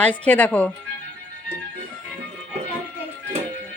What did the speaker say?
পায়েস খেয়ে দেখো।